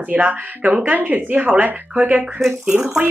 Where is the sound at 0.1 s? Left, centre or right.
Right.